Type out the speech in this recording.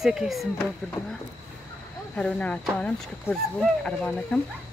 سێ کەیسم بۆ بردووە، هەرو ناتوانم چکە قورس بوو عەرەبانەکەم.